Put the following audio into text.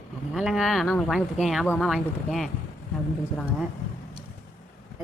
அதெல்லாம் இல்லைங்க, நான் உங்களுக்கு வாங்கி கொடுத்துருக்கேன், ஞாபகமாக வாங்கி கொடுத்துருக்கேன் அப்படின்னு சொல்லி சொல்கிறாங்க.